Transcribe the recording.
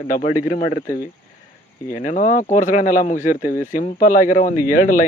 Double degree ಮಾಡಿರ್ತೀವಿ, ಏನೇನೋ ಕೋರ್ಸ್ಗಳನ್ನೆಲ್ಲ ಮುಗಿಸಿರ್ತೀವಿ. Simple ಆಗಿರೋ ಒಂದು ಎರಡು ಲೈನ್.